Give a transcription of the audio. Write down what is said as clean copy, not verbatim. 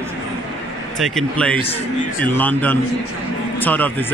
Taking place in London, 3rd of December.